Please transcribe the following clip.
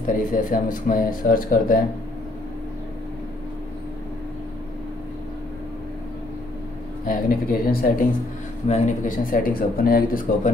तरीके से हम इसमें सर्च करते हैं magnification settings. Magnification settings open हो जाएगी, तो इसको ओपन।